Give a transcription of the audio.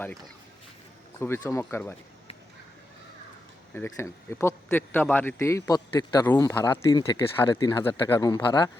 বাড়িঘর খুবই চমৎকার বাড়ি। দেখছেন, এই প্রত্যেকটা বাড়িতেই প্রত্যেকটা রুম ভাড়া 3 থেকে 3,500 টাকা রুম ভাড়া।